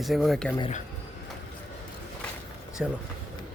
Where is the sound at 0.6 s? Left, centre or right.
Left.